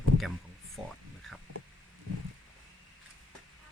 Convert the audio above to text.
โปรแกรมของ Ford นะครับ